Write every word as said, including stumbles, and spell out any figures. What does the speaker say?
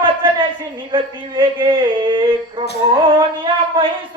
वचनेशी निगती वेगे क्रमोनिया.